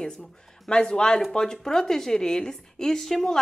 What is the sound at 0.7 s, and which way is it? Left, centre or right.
Speech, left.